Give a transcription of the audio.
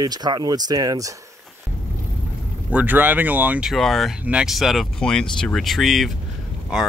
Cottonwood stands. We're driving along to our next set of points to retrieve our